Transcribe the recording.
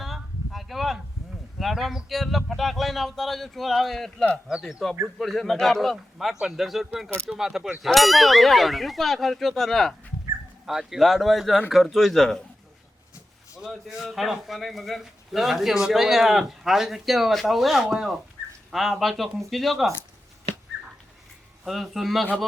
આગેવાન, લાડવા મૂકીએ એટલે ફટાક લઈને આવતા રહેજો, ચોર આવે એટલે. હા, તો એ તો આવવું જ પડશે ને. નકર નકર તો મારે 1500 રૂપિયાનો ખર્ચો માથે પડશે. અરે પણ હવે શું કોઈ ખર્ચો તને? સાચી. લાડવાય જહે ને ખર્ચોય જહે. બોલો છે હાલો. નહીં મગન. કે બતાવીએ, સારી જગ્યાએ બતાવું. હે હોય. હા, બા ચોક મૂકી દો કા હવે સુનના ખબર.